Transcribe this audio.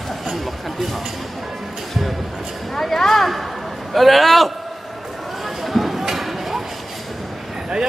我看电脑。加油！来来。